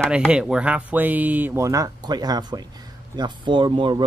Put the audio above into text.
Got a hit. We're halfway. Well, not quite halfway. We got 4 more rows.